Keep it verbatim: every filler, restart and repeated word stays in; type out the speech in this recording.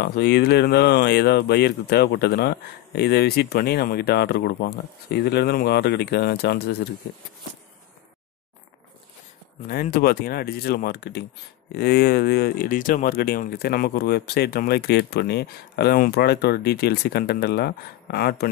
So இதில் இருந்தாலும் ஏதாவது பையருக்கு தேவைப்பட்டதுன்னா இதை விசிட் பண்ணி நம்மக்கிட்ட ஆர்டர் கொடுப்பாங்க. ஸோ இதிலேருந்து நமக்கு ஆர்டர் கிடைக்கிறதுக்கான சான்சஸ் இருக்குது. நைன்த்து பார்த்தீங்கன்னா டிஜிட்டல் மார்க்கெட்டிங். இது இது டிஜிட்டல் மார்க்கெட்டிங் அப்படிங்கிறது நமக்கு ஒரு வெப்சைட் நம்மளே க்ரியேட் பண்ணி அதில் நம்ம ப்ராடக்ட்டோட டீட்டெயில்ஸு, கண்டென்ட் எல்லாம் ஆட் பண்ணி.